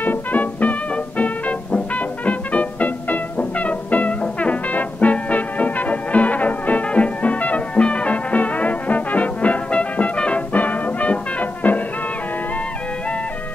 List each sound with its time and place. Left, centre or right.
0.0 s music: left
10.5 s brass instrument: left